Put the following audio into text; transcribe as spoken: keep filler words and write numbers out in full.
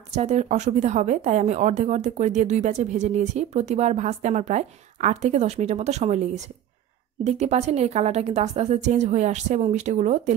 চাইতে অসুবিধা হবে, তাই আমি অর্ধেক অর্ধেক করে দিয়ে দুই ব্যাচে ভেজে নিয়েছি। প্রতিবার ভাজতে আমার প্রায় আট থেকে দশ মিনিটের মতো সময় লেগেছে। দেখতে পাচ্ছেন এর কালারটা কিন্তু আস্তে আস্তে চেঞ্জ হয়ে আসছে এবং মিষ্টিগুলো তেল।